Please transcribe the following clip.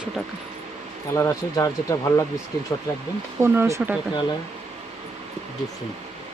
টাকা। কালার আছে, যার যেটা ভালো লাগবে স্ক্রিনশট রাখবেন। 1500 টাকা। Colour different.